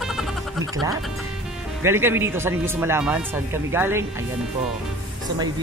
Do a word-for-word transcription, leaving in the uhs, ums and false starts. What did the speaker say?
Miclat. Galing kami dito. Saan gusto malaman? Saan kami galing? Ayan po. Sa may